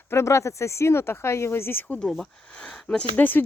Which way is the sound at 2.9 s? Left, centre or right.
Left.